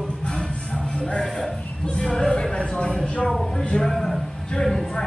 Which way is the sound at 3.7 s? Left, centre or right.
Centre.